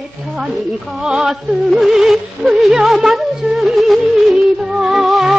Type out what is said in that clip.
타는 가슴을 울려만 줍니다.